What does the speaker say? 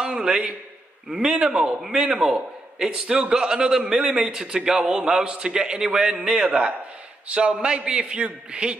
Only minimal, minimal. It's still got another millimeter to go almost to get anywhere near that. So maybe if you heat